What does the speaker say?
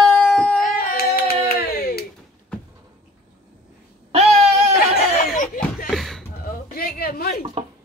Hey! Hey! Uh-oh. Jake got money.